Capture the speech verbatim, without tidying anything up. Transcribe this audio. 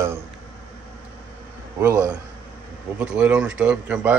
Uh, we'll, uh, we'll put the lid on our stuff and come back.